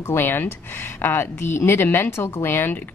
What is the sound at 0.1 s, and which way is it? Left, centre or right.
Speech, left.